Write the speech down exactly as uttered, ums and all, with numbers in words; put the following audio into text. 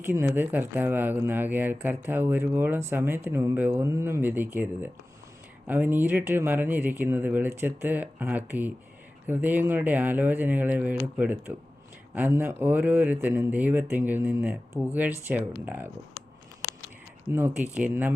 വിധിക്കുന്നത് കർത്താവാകുന്നു. ആകയാൽ കർത്താവ് വരുവോളം സമയത്തിന് മുമ്പേ ഒന്നും വിധിക്കരുത്. അവൻ ഇരുട്ടിൽ മറഞ്ഞിരിക്കുന്നത് വെളിച്ചത്ത് ആക്കി ഹൃദയങ്ങളുടെ ആലോചനകളെ വെളിപ്പെടുത്തും. അന്ന് ഓരോരുത്തനും ദൈവത്തിങ്കിൽ നിന്ന് പുകഴ്ച ഉണ്ടാകും. നോക്കിക്കേ.